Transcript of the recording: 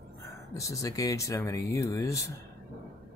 This is the gauge that I'm going to use.